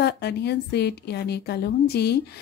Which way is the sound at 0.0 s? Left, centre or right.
Left.